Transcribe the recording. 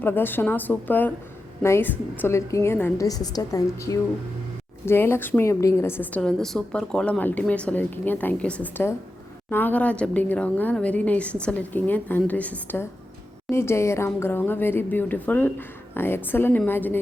Pradarshana super nice சொல்லியிருக்கீங்க. நன்றி sister, thank you. Jayalakshmi அப்படிங்கிற சிஸ்டர் வந்து சூப்பர் கோலம் அல்டிமேட் சொல்லியிருக்கீங்க. Thank you sister. Nagaraj அப்படிங்கிறவங்க வெரி நைஸ்ன்னு சொல்லியிருக்கீங்க. நன்றி சிஸ்டர். ஜெயராம்ங்கிறவங்க very beautiful excellent.